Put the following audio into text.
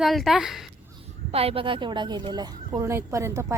चालता पाय बघा केवढा गेलेला आहे, पूर्ण इथपर्यंत पाय.